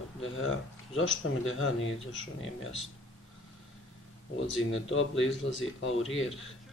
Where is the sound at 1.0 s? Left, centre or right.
Left.